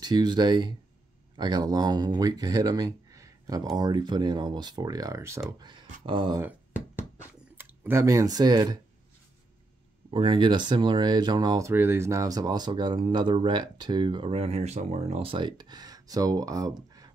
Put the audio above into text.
Tuesday. I got a long week ahead of me, and I've already put in almost 40 hours. So that being said, we're going to get a similar edge on all three of these knives. I've also got another Rat 2 around here somewhere in AUS 8. So